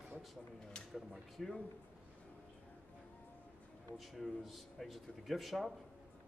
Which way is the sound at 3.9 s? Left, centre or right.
Centre.